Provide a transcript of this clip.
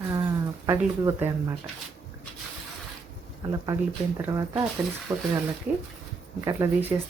పగిలిపోతాయి అన్నమాట. అలా పగిలిపోయిన తర్వాత తెలిసిపోతుంది వాళ్ళకి. ఇంకా అట్లా తీసేస్తే.